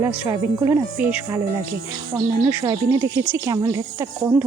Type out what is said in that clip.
সয়াবিনগুলো না বেশ ভালো লাগে। অন্যান্য সয়াবিনে দেখেছি কেমন একটা গন্ধ।